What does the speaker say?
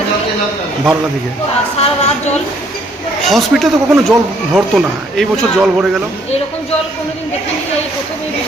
12টার দিকে। আর সারা রাত জল। হসপিটালে তো কখনো জল ভরতো না, এই বছর জল ভরে গেল। এরকম জল কোনোদিন দেখিনি, এই প্রথম এই।